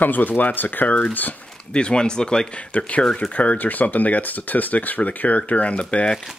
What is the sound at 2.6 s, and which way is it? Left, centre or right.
Speech, left.